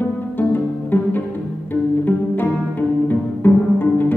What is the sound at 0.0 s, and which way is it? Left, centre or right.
Music, left.